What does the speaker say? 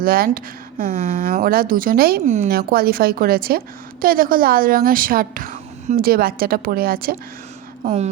And ওরা দুজনেই qualify করেছে। তো এই দেখো লাল রঙের শার্ট যে বাচ্চাটা পরে আছে।